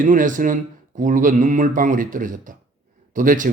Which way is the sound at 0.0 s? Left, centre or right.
Right.